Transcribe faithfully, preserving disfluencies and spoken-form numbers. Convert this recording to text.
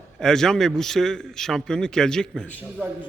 Ercan Bey, bu sene şampiyonluk gelecek mi?